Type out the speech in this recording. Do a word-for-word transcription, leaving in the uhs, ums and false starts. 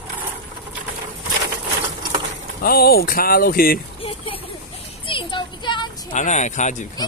哦，卡落去。自己走比较安全。啊，那会卡入。